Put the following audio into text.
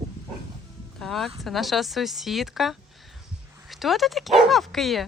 Так, це наша сусідка. Хто тут такий гавкає?